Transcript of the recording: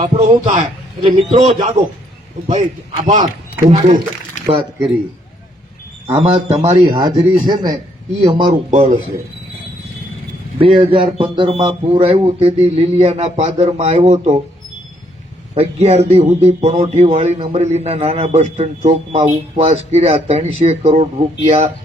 આપણો શું થાય? એટલે મિત્રો, જાગો ભાઈ, આભાર. ખૂબ ખૂબ વાત કરી. આમાં તમારી હાજરી છે ને એ અમારું બળ છે. 2015માં પૂર આવ્યું તેથી લીલિયાના પાદરમાં આવ્યો તો 11 દી સુધી પણોઠી વાળીને અમરેલીના નાના બસ સ્ટેન્ડ ચોકમાં ઉપવાસ કર્યા. 300 કરોડ રૂપિયા.